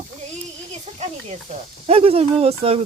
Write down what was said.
이제 이게 습관이 됐어. 아이고, 잘 먹었어. 아이고.